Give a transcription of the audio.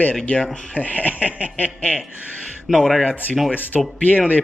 Berghia. No ragazzi, no, sto pieno di